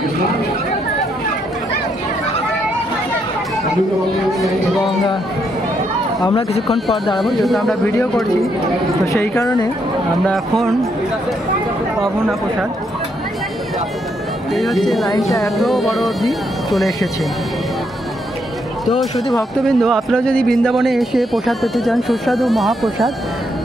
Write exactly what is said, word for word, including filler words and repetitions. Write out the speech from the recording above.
এবং আমরা কিছুক্ষণ পর দাঁড়াবো, যেহেতু আমরা ভিডিও করছি তো সেই কারণে আমরা এখন পাবো না প্রসাদ। এই হচ্ছে লাইনটা এত বড় অবধি চলে এসেছে। তো শুধু ভক্তবৃন্দ, আপনারা যদি বৃন্দাবনে এসে প্রসাদ পেতে চান, সুস্বাদু মহাপ্রসাদ।